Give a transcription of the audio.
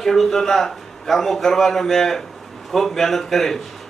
ખેડૂતોના કામો કરવાનો મેં ખૂબ મહેનત કરેલી.